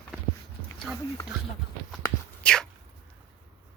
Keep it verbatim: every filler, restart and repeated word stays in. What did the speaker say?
Я боюсь там собаку. Тихо.